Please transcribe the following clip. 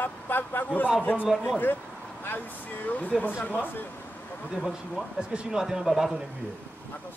Yo pa vann lòt moun. Ayisyen yo, Yo te vann Chinwa? Yo te vann Chinwa? Èske Chinwa te anba bato negriyè?